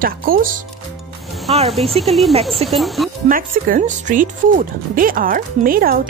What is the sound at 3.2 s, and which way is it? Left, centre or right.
Speech, centre.